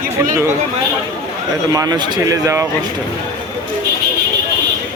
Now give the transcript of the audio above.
কিন্তু হয়তো মানুষ ঠেলে যাওয়া কষ্ট।